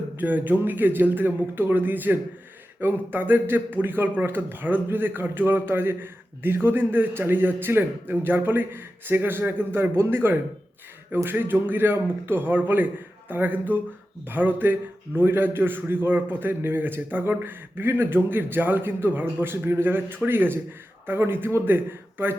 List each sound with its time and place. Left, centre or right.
0.2 s speech: right